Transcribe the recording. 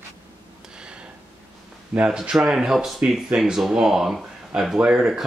Now, to try and help speed things along, I've layered a